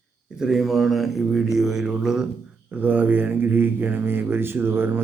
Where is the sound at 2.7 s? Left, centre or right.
Right.